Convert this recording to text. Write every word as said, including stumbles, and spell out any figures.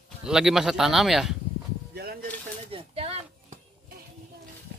Lagi masa tanam ya? Jalan dari sana aja. Jalan.